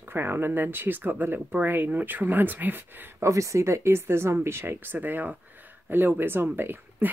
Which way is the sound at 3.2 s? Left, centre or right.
Right.